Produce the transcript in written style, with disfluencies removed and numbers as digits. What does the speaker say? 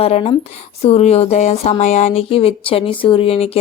సూర్యోదయ సమయానికి వెచ్చని సూర్యుని.